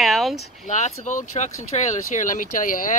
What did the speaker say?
Lots of old trucks and trailers here, let me tell you.